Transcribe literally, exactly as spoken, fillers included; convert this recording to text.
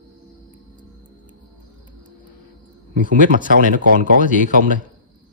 Mình không biết mặt sau này nó còn có cái gì hay không đây.